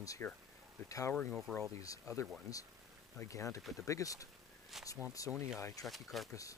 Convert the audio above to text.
Here. They're towering over all these other ones. Gigantic, but the biggest Swampsonii Trachycarpus